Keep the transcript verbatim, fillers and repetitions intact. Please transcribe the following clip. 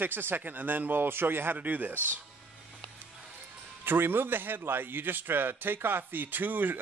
Takes a second and then we'll show you how to do this. To remove the headlight, you just uh, take off the two